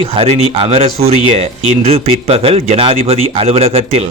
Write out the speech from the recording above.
ஹரிணி அமரசூரிய இன்று பிற்பகல் ஜனாதிபதி அலுவலகத்தில்.